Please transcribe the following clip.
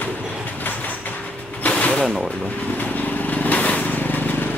Rất là nổi luôn.